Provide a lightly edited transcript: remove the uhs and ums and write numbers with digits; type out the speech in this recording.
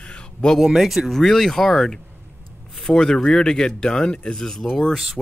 But what makes it really hard for the rear to get done is this lower